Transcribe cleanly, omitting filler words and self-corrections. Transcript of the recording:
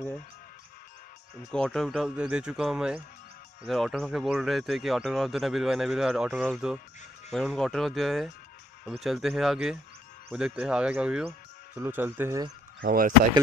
उनको ऑटोग्राफ दे चुका हूँ मैं। इधर ऑटोग्राफ के बोल रहे थे कि ऑटोग्राफ दो नबील भाई, नबील भाई ऑटोग्राफ दो। मैंने उनको ऑटोग्राफ दिया है। अभी चलते हैं आगे, वो देखते हैं आगे का व्यू। चलो चलते हैं। हमारे साइकिल।